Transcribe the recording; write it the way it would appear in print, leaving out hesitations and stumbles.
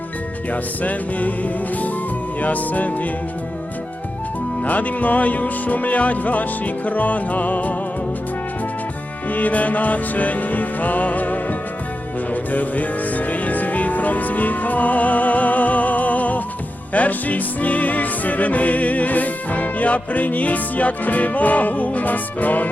Ясени, ясени, наді мною шумлять ваші крона, і неначе літа, жовте листя із вітром зліта. Перший сніг сивини я приніс, як тривогу на скронах.